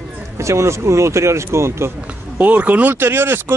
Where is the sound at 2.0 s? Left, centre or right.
Centre; by 3.5 s right.